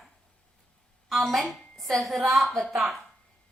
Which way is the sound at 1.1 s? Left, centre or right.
Centre.